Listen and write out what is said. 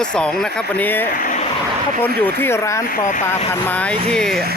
2นะครับวันนี้ พ่อพลอยู่ที่ร้านปอปลาพันไม้ที่